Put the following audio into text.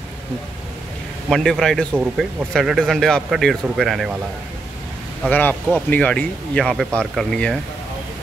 Monday Friday 100 रुपये और Saturday Sunday आपका 150 रुपये रहने वाला है, अगर आपको अपनी गाड़ी यहाँ पे पार्क करनी है।